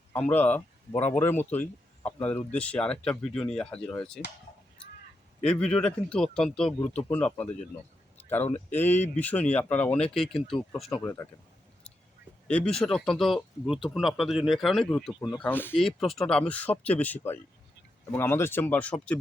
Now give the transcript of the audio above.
আমরা বরাবরের মতোই আপনাদের উদ্দেশ্যে আরেকটা ভিডিও নিয়ে হাজির হয়েছি। এই ভিডিওটা কিন্তু অত্যন্ত গুরুত্বপূর্ণ আপনাদের জন্য, কারণ এই বিষয় নিয়ে আপনারা অনেকেই কিন্তু প্রশ্ন করে থাকেন। এই বিষয়টা অত্যন্ত গুরুত্বপূর্ণ আপনাদের জন্য এ কারণেই গুরুত্বপূর্ণ, কারণ এই প্রশ্নটা আমি সবচেয়ে বেশি পাই এবং আমাদের চেম্বার সবচেয়ে।